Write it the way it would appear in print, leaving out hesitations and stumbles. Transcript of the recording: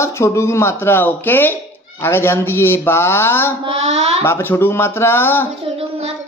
छोटू की मात्रा। ओके, आगे ध्यान दिए। बा, बा पे छोटू की मात्रा।